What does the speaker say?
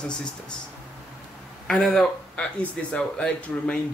And sisters, another incident I would like to remind.